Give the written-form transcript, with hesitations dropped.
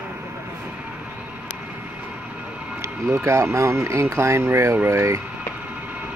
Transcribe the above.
Lookout Mountain Incline Railway.